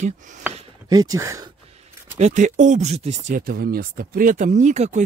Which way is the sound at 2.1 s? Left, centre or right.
Right.